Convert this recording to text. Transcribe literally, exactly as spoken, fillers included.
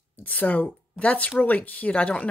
So that's really cute. I don't know.